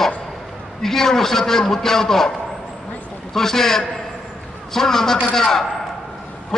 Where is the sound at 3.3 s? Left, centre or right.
Centre.